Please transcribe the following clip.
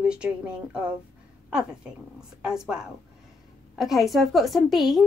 Was dreaming of other things as well. Okay, so I've got some beans.